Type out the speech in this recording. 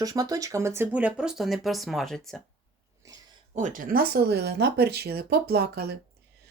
Шматочками цибуля просто не просмажиться. Отже, насолили, наперчили, поплакали.